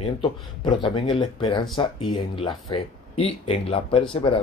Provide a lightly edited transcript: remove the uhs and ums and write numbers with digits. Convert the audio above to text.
Pero también en la esperanza y en la fe y en la perseverancia.